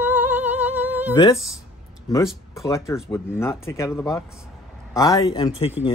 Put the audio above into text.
This, most collectors would not take out of the box. I am taking it.